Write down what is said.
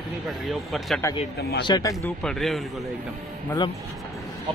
इतनी पड़ रही है ऊपर चटक एकदम चटक धूप पड़ रही है बिल्कुल एकदम, मतलब।